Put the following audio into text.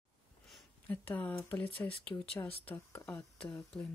Это полицейский участок от Play.